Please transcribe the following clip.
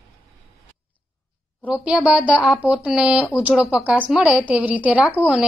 રોપ્યા બાદ આ પોટને ઉજળો પ્રકાશ મળે તેવી રીતે રાખવું અને